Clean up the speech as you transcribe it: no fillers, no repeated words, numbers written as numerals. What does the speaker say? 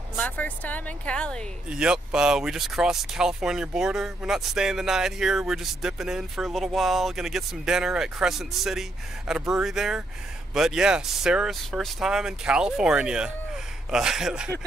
My first time in Cali. Yep, we just crossed the California border. We're not staying the night here. We're just dipping in for a little while. Gonna get some dinner at Crescent City at a brewery there. But yeah, Sarah's first time in California.